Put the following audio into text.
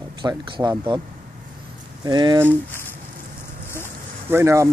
Plant climb up. And right now I'm